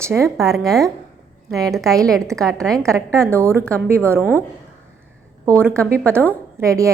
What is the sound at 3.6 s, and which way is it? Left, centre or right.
Speech, centre.